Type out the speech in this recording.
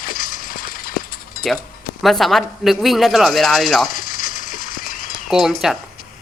เดี๋ยว มันสามารถดึกวิ่งได้ตลอดเวลาเลยเหรอ โกงจัด